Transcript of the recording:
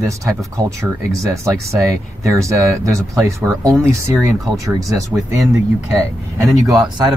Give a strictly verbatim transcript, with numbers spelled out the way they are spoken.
This type of culture exists. Like, say, there's a there's a place where only Syrian culture exists within the U K, and then you go outside of